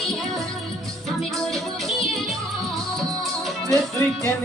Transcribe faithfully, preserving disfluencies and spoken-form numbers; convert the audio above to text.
রে তুই কেন।